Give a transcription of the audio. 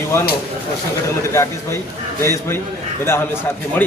યુવાનો, સંગઠન મંત્રી રાકેશભાઈ, જયેશભાઈ, બધા અમે સાથે મળી.